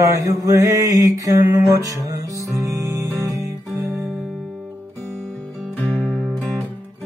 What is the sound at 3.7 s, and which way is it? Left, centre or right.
Music, right.